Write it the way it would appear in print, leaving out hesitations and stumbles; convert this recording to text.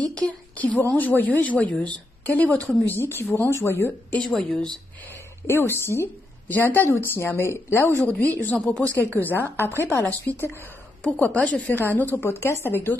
Qui vous rend joyeux et joyeuse? Quelle est votre musique qui vous rend joyeux et joyeuse? Et aussi, j'ai un tas d'outils, hein, mais là aujourd'hui, je vous en propose quelques-uns. Après, par la suite, pourquoi pas, je ferai un autre podcast avec d'autres.